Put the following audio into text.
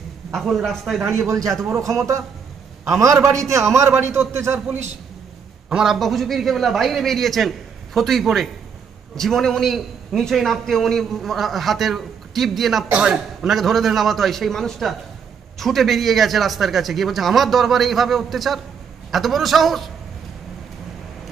এখন রাস্তায় দাঁড়িয়ে বলছে এত বড় ক্ষমতা, আমার বাড়িতে অত্যাচার পুলিশ। আমার আব্বা হুজুর পীর কেবলা বাইরে বেরিয়েছেন ফতুই পরে, জীবনে উনি নিচেই নামতে, উনি হাতের টিপ দিয়ে নামতে হয়, ওনাকে ধরে ধরে নামাতে হয়। সেই মানুষটা ছুটে বেরিয়ে গেছে রাস্তার কাছে, গিয়ে বলছে আমার দরবারে এইভাবে অত্যাচার, এত বড় সাহস।